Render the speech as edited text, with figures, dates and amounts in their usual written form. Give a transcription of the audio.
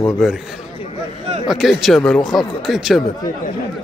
بارك. كاين الثمن، واخا كاين الثمن.